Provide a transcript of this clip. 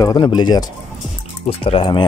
होता है ना ब्लेजर, उस तरह है। मैं।